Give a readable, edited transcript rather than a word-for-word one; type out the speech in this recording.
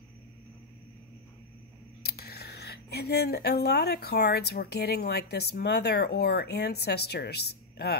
And then a lot of cards were getting like this mother or ancestors.